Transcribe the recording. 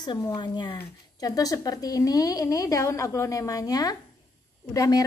Semuanya. Contoh seperti ini daun aglonemanya udah merah.